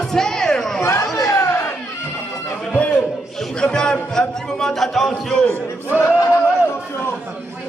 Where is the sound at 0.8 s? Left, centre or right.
Left.